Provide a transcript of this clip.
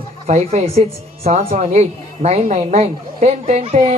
5 5 6 7 7 8 9 9 9 10 10 10.